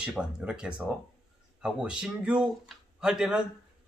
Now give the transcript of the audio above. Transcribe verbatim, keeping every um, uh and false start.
원 이렇게 해서 하고, 신규 할 때는.